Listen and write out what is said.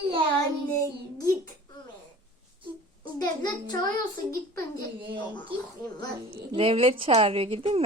Yani gitme. Devlet çağırıyorsa git bence. Gitme. Devlet çağırıyor, gideyim mi?